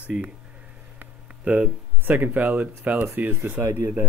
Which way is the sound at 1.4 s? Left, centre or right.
Right.